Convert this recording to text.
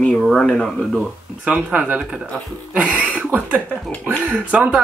Me running out the door. Sometimes I look at the Afro. What the hell? Sometimes.